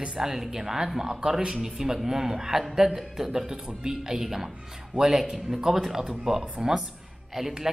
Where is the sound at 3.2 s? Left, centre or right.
Centre.